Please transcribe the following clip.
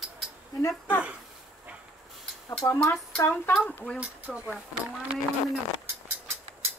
Mine pak. Ahpw ma sound tam, we, sopa, mama me mine.